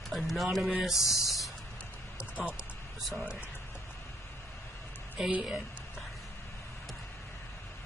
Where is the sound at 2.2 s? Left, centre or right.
Right.